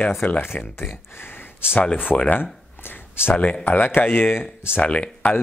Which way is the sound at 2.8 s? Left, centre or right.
Left.